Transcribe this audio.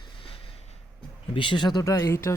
বিশেষতটা এইটা।